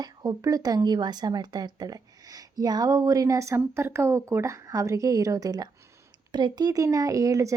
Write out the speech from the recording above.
ಒಬ್ಬಳು ತಂಗಿ ವಾಸ ಮಾಡ್ತಾ ಇರ್ತಾಳೆ. ಯಾವ ಊರಿನ ಸಂಪರ್ಕವೂ ಕೂಡ ಅವರಿಗೆ ಇರೋದಿಲ್ಲ. ಪ್ರತಿದಿನ 7 ಜನ.